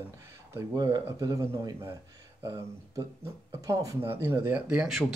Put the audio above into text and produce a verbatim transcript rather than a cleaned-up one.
They were a bit of a nightmare. Um, but apart from that, you know, the, the actual